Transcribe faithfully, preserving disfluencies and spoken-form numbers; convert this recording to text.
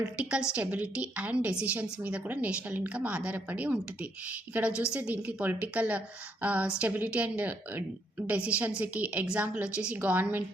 Political stability and decisions మీద కూడా national income ఆధారపడి ఉంటుంది. ఇక్కడ చూస్తే దీనికి political stability and డెసిషన్స్కి example వచ్చేసి గవర్నమెంట్.